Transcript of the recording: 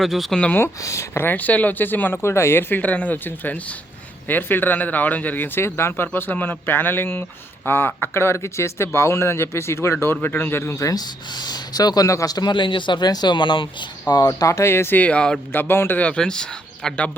చూసుకుందాము. రైట్ సైడ్లో వచ్చేసి మనకు ఇక్కడ ఎయిర్ ఫిల్టర్ అనేది వచ్చింది friends. Air filter అనేది రావడం జరిగింది. దాని పర్పస్లో మనం ప్యానలింగ్ అక్కడ వరకు చేస్తే బాగుండదని చెప్పేసి ఇటు కూడా డోర్ పెట్టడం జరిగింది ఫ్రెండ్స్. సో కొంత కస్టమర్లు ఏం చేస్తారు ఫ్రెండ్స్, మనం టాటా ఏస్ డబ్బా ఉంటుంది కదా ఫ్రెండ్స్, ఆ డబ్బా.